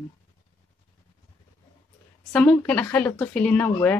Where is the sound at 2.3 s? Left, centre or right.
Centre.